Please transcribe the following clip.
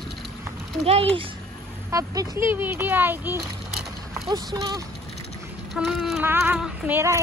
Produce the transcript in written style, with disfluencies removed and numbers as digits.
Guys अब पिछली video आएगी, उसमें हम मेरा।